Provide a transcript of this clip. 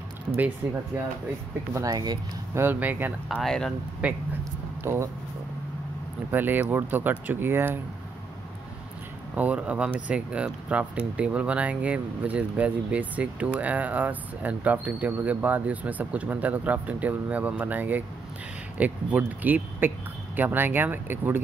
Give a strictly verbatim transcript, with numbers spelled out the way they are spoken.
Basic हथियार, एक pick बनाएंगे। We will make an iron pick. तो पहले ये वुड तो कट चुकी है और अब हम इसे क्राफ्टिंग टेबल बनाएंगे which is very basic to us. And crafting table के बाद ही उसमें सब कुछ बनता है। तो क्राफ्टिंग टेबल में अब हम बनाएंगे एक वुड की पिक। क्या बनाएंगे हम? एक वुड।